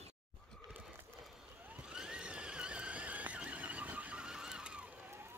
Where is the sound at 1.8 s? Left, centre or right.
Centre.